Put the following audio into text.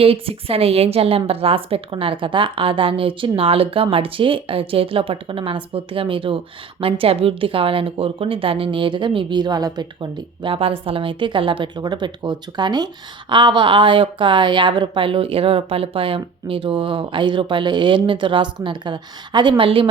86 అనే Angel number రాసి పెట్టుకున్నారు కదా, ఆ దాన్ని వచ్చి 4గా మడిచి చేతిలో పట్టుకుని మనస్ఫూర్తిగా మీరు మంచి అభివృద్ధి కావాలని కోరుకుని దాన్ని నేరుగా మీ బీరువాలో పెట్టుకోండి. వ్యాపార స్థలం అయితే గల్లాపెట్టలో కూడా పెట్టుకోవచ్చు. కానీ ఆ యొక్క 50 రూపాయలు, 20 రూపాయలు, మీరు 5 రూపాయలు 8 రాసుకున్నారు కదా, అది మళ్ళీ.